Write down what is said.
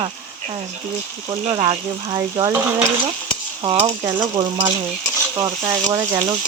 হ্যাঁ, দিয়ে কী করলো, রাগে ভাই জল ঢেলে দিল, সব গেল গোলমাল হয়ে, তড়কা একবারে গেল।